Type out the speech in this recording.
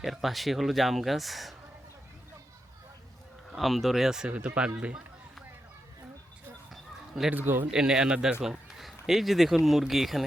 এর পাশে হলো জাম গাছ, আম ধরে আছে, হয়তো পাকবে। Let's go in another home. এই যে দেখুন মুরগি এখানে।